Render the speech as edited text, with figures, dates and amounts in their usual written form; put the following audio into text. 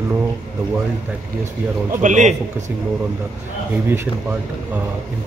Know the world that yes, we are also now focusing more on the aviation part in.